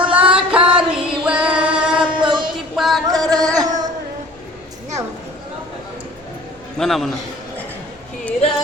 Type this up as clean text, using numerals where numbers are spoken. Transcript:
खाली व पवती पाकर. म्हणा म्हणा. हिर.